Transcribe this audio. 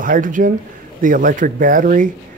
Hydrogen, the electric battery.